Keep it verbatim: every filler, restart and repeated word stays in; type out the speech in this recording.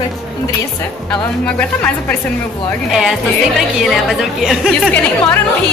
Andressa, ela não aguenta mais aparecer no meu vlog, né? É, tô sempre aqui, né? Fazer o quê? Isso porque nem mora no Rio.